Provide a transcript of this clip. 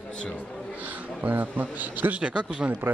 Все. Понятно. Скажите, а как узнали про